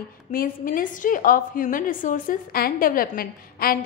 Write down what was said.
means Ministry of Human Resources and Development, and